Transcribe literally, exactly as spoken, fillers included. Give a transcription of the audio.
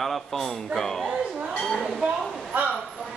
A phone call.